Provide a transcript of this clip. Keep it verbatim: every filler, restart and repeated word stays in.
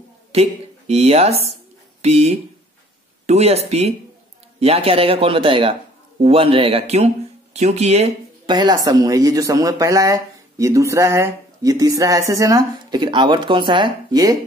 ठीक, S P two S P, यहां क्या रहेगा कौन बताएगा, वन रहेगा। क्यों? क्योंकि ये पहला समूह है, ये जो समूह है पहला है, ये दूसरा है, ये तीसरा है, ऐसे से ना, लेकिन आवर्त कौन सा है, ये।